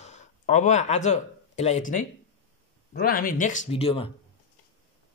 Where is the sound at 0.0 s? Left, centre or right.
Centre.